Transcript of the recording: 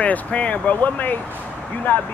Transparent, bro. What made you not be